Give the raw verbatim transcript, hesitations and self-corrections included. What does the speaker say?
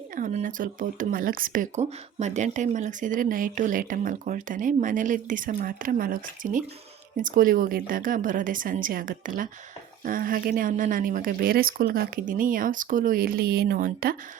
ಅವನನ್ನು ಸ್ವಲ್ಪ ಹೊತ್ತು ಮಲಗಿಸ್ಬೇಕು. ಮಧ್ಯಾಹ್ನ ಟೈಮ್ ಮಲಗಿಸಿದ್ರೆ ನೈಟು ಲೇಟಾಗಿ ಮಲ್ಕೊಳ್ತಾನೆ. ಮನೇಲಿದ್ದ ದಿವಸ ಮಾತ್ರ ಮಲಗಿಸ್ತೀನಿ. ಇನ್ನು ಸ್ಕೂಲಿಗೆ ಹೋಗಿದ್ದಾಗ ಬರೋದೇ ಸಂಜೆ ಆಗುತ್ತಲ್ಲ. ಹಾಗೆಯೇ ಅವನ್ನ ನಾನಿವಾಗ ಬೇರೆ ಸ್ಕೂಲ್ಗೆ ಹಾಕಿದ್ದೀನಿ. ಯಾವ ಸ್ಕೂಲು, ಎಲ್ಲಿ, ಏನು ಅಂತ.